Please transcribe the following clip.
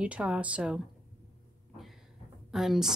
Utah, so I'm